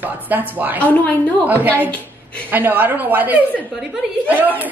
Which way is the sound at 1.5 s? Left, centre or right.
Right.